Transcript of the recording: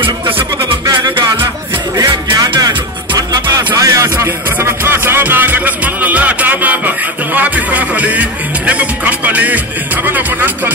Tasabata.